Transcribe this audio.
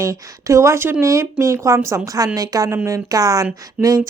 ถือว่าชุดนี้มีความสำคัญในการดำเนินการเนื่อง